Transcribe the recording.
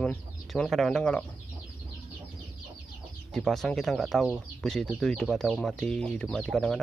Cuman kadang-kadang kalau dipasang kita nggak tahu busi itu tuh hidup atau mati, hidup mati. Kadang-kadang.